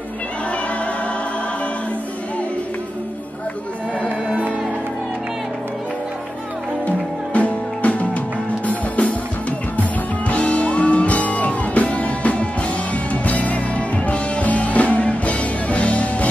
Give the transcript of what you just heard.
Can I do this?